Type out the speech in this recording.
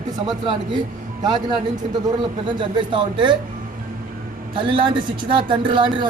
సంవత్సరానికి కాకినాడ నుంచి ఇంత దూరంలో పిల్లల్ని చదివేస్తూ ఉంటే తల్లి లాంటి శిక్షణ, తండ్రి లాంటి.